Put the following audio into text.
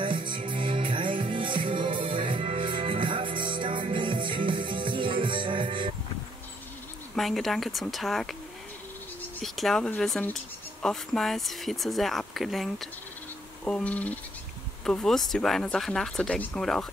Mein Gedanke zum Tag: Ich glaube, wir sind oftmals viel zu sehr abgelenkt, um bewusst über eine Sache nachzudenken oder auch